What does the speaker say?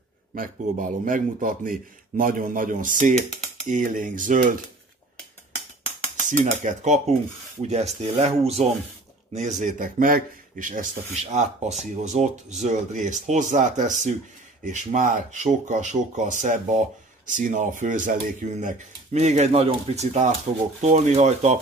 Megpróbálom megmutatni, nagyon-nagyon szép, élénk zöld színeket kapunk, ugye ezt én lehúzom, nézzétek meg, és ezt a kis átpasszírozott zöld részt hozzátesszük, és már sokkal-sokkal szebb a színe a főzelékünknek. Még egy nagyon picit át fogok tolni rajta.